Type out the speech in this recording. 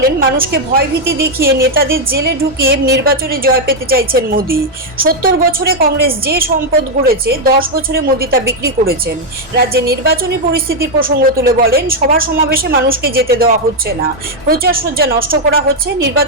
মানুষকে ভয়ভীতি দেখিয়ে নেতাদের জেলে ঢুকিয়ে নির্বাচনে জয় পেতে চাইছেন মোদী। 70 বছরে কংগ্রেস যে সম্পদ গড়েছে, 10 বছরে মোদী তা বিক্রি করেছেন। রাজ্যে নির্বাচনী পরিস্থিতির প্রসঙ্গ তুলে বলেন, সভা সমাবেশে মানুষকে যেতে দেওয়া হচ্ছে না, প্রচার সজ্জা নষ্ট করা হচ্ছে। নির্বাচন।